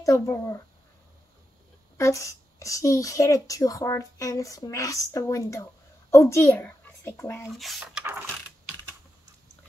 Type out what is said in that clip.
The ball, but she hit it too hard and smashed the window. "Oh dear," said Granny.